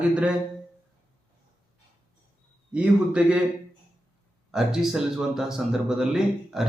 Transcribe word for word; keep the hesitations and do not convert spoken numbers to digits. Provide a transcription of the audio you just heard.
ಹಾಗಿದ್ರೆ ಈ ಹುದ್ದೆಗೆ ಅರ್ಜಿ ಸಲ್ಲಿಸುವಂತಹ ಸಂದರ್ಭದಲ್ಲಿ.